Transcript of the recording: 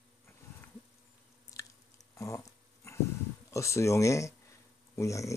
어스용의 문양이.